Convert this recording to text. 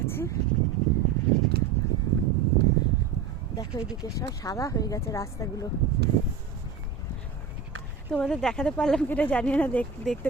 দেখো এদিকে সব সাদা হয়ে গেছে রাস্তাগুলো। তোমাদের দেখাতে পারলাম কিনা জানি না, দেখতে।